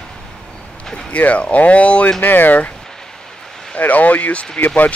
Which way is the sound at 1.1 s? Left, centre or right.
Left.